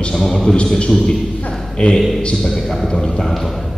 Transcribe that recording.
Siamo molto dispiaciuti, e sì, perché capita ogni tanto.